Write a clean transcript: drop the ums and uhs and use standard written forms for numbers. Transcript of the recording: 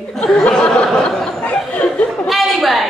Anyway.